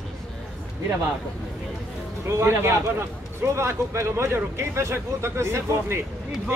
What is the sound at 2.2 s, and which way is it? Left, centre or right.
A man's voice, right.